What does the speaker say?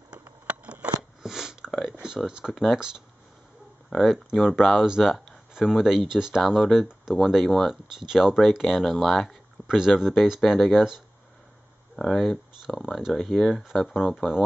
Alright, so let's click next. Alright, you want to browse the firmware that you just downloaded, the one that you want to jailbreak and unlock, preserve the baseband, I guess. Alright, so mine's right here, 5.0.1.